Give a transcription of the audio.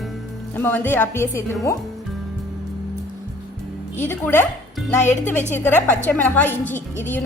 நம்ம வந்து அப்படியே சேர்த்துருவோம். இது கூட நான் எடுத்து வச்சிருக்கிற பச்சை மிளகாய், இஞ்சி இதையும்.